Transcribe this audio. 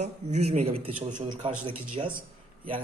100 megabitte çalışıyordur karşıdaki cihaz. Yani.